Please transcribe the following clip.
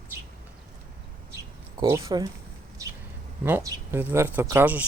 Кофе. Ну, відверто кажучи,